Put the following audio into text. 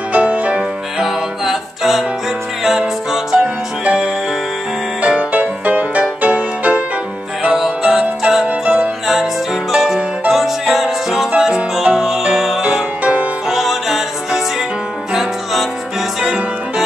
They all laughed at Whitney and his cotton tree. They all laughed at Fulton and his steamboat, Hershey and his chocolate bar, Ford and his Lizzie kept life busy.